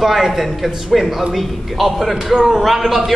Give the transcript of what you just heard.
Leviathan can swim a league. I'll put a girdle round about the